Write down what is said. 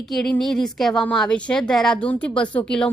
કીડીની રીસ કહેવામાં આવે છે. દહેરાદૂનથી 200 કિલો.